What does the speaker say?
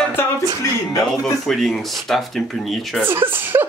Time to clean. Malva pudding stuffed in Pernitra.